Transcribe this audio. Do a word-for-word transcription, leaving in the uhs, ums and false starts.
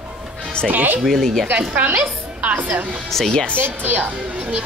Say, it's really yucky. You guys promise? Awesome. Say yes. Good deal. Can you